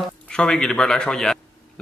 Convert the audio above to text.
稍微给里边来勺盐。